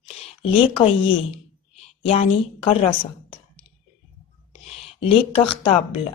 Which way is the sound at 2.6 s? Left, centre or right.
Centre.